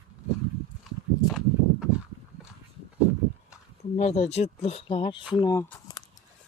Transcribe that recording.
Bunlar da cıtlıklar. Şuna.